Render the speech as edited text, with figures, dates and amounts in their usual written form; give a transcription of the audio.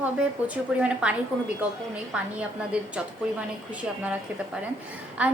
হবে। প্রচুর পরিমাণে পানির কোনো বিকল্প নেই, পানি আপনাদের যত পরিমাণে খুশি আপনারা খেতে পারেন। আর